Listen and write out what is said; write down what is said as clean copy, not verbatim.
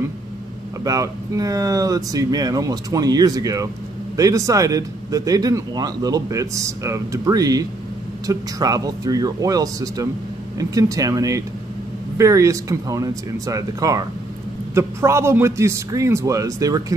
About, let's see, man, almost 20 years ago, they decided that they didn't want little bits of debris to travel through your oil system and contaminate various components inside the car. The problem with these screens was they were